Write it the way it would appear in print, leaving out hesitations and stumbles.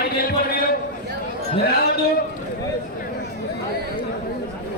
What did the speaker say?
వెళ్ళిపోండి మీరు. మీరు రావద్దు.